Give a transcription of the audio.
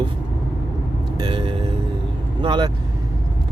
No ale.